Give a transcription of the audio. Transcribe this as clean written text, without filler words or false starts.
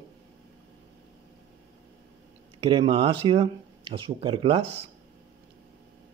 Crema ácida, azúcar glass.